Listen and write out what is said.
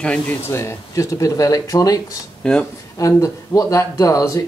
Changes there. Just a bit of electronics. Yep. And what that does, it